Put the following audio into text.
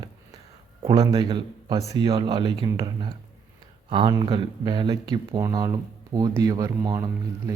குழந்தைகள் பசியால் அழுகின்றன. ஆண்கள் வேலைக்கு போனாலும் போதிய வருமானம் இல்லை.